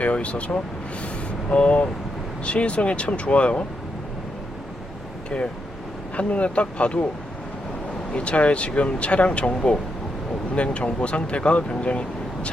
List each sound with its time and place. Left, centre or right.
0.0 s speech: left
1.0 s vehicle: left
2.4 s speech: left
6.1 s speech: left
8.1 s speech: left